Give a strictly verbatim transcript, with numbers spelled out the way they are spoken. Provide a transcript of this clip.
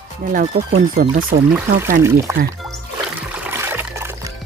แล้วเราก็คนส่วนผสมให้เข้ากันอีกค่ะ